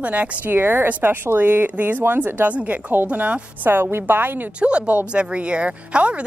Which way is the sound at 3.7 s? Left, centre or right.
Right.